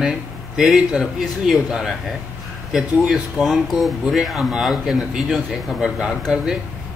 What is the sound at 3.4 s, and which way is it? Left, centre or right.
A man's voice, centre.